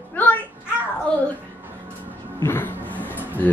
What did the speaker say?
Really? Ow.